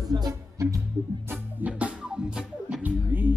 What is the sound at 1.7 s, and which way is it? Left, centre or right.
Music, centre.